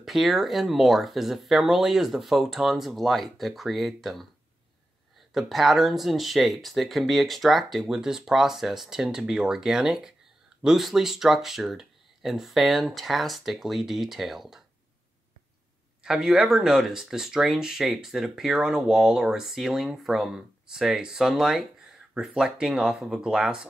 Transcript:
Appear and morph as ephemerally as the photons of light that create them. The patterns and shapes that can be extracted with this process tend to be organic, loosely structured, and fantastically detailed. Have you ever noticed the strange shapes that appear on a wall or a ceiling from, say, sunlight reflecting off of a glass